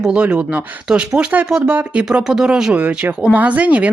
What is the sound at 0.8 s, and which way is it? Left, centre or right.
Speech, centre.